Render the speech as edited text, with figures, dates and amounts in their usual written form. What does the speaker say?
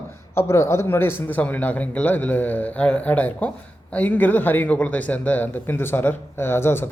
அப்புறம் அதுக்கு முன்னாடியே சிந்து சமவெளி நாகரிகங்கள்லாம் இதில் ஆட் ஆயிருக்கும். இங்கிருந்து ஹரியங்க குலத்தை சேர்ந்த அந்த பிந்துசாரர், அஜாதசத்ரு.